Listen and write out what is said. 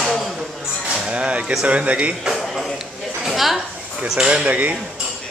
Ah, ¿y qué se vende aquí? ¿Ah? ¿Qué se vende aquí?